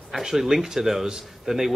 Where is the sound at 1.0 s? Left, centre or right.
Right.